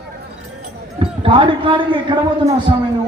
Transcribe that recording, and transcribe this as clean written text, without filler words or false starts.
కాడి కాడికి ఎక్కడ పోతున్నావు స్వామి నువ్వు?